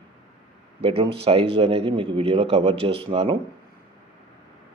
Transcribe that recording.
Bedroom size అనేది మీకు వీడియోలో కవర్ చేస్తున్నాను.